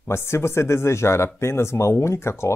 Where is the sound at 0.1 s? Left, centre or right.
Left.